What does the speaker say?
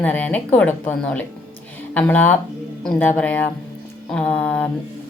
അറിയാൻ കൂടെ പോന്നോളി. നമ്മളാ എന്താ പറയുക.